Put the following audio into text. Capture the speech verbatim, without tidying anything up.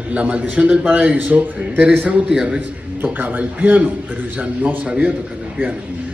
La Maldición del Paraíso, Sí. Teresa Gutiérrez tocaba el piano, pero ella no sabía tocar el piano.